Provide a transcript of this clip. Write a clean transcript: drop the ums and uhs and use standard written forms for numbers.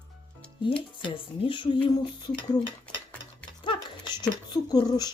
Яйце змішуємо з цукром так, щоб цукор.